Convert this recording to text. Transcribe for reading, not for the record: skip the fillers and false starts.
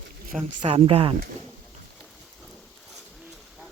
ฝั่งสามด้าน